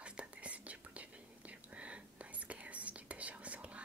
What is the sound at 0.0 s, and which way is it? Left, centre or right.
Whispering, centre.